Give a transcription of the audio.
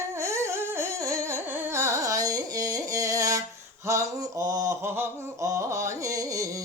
หังอ่องอ่อย